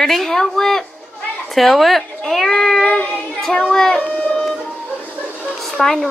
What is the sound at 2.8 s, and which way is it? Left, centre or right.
Child singing, left.